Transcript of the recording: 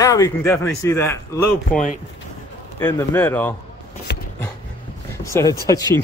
Now we can definitely see that low point in the middle instead of touching.